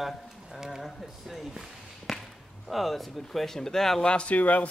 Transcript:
Let's see. Oh, that's a good question. But they are the last two rails.